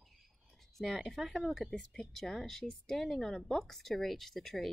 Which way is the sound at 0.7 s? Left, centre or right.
Centre.